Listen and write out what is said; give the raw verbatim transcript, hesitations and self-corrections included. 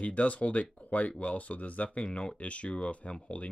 He does hold it quite well, so there's definitely no issue of him holding.